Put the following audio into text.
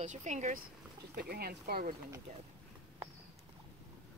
Close your fingers. Just put your hands forward when you give.